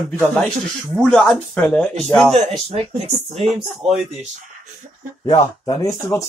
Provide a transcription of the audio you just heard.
Wieder leichte schwule Anfälle. Ich finde, es schmeckt extremst räudig. Ja, der nächste wird.